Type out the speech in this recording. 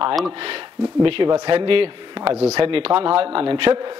Ein, mich übers Handy, also das Handy dranhalten an den Chip.